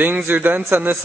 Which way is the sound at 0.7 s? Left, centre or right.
Right.